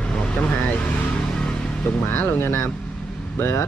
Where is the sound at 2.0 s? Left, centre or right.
Left.